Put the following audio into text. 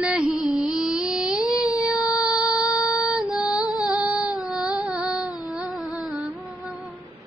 नहीं आना।